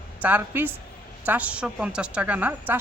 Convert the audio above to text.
4 piece 450 টাকা না,